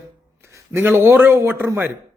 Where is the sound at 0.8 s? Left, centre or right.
Right.